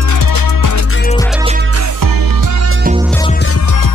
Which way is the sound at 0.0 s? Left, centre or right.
Left.